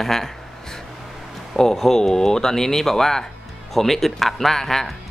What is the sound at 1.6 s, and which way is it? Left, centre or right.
Speech, centre.